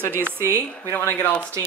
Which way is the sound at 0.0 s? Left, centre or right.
Right.